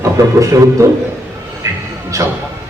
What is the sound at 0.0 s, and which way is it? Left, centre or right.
Speech, right.